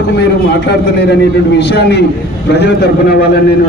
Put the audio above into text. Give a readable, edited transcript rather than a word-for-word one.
మీరు మాట్లాడతలేరు అనేటువంటి విషయాన్ని ప్రజల తరపున వాళ్ళని నేను.